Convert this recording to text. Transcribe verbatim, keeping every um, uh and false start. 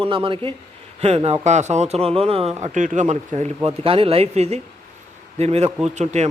మనకి ఒక సంవత్సరంలో అటు ఇటుగా మనకి వెళ్ళిపోద్ది. కానీ లైఫ్ ఇది, దీని మీద కూర్చుంటే.